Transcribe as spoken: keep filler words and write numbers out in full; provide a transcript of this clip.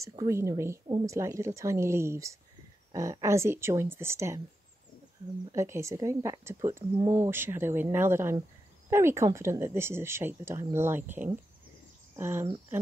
Of greenery, almost like little tiny leaves, uh, as it joins the stem. Um, okay, so going back to put more shadow in now that I'm very confident that this is a shape that I'm liking. Um, and